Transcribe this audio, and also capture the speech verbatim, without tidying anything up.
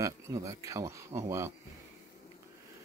Look at that colour. Oh wow.